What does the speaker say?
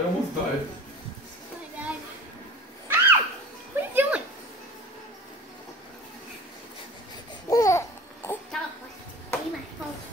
Almost died. My bad. Ah! What are you doing? Stop. Be my phone.